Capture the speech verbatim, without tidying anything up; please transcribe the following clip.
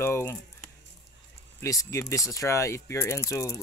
Please give this a try if you're into.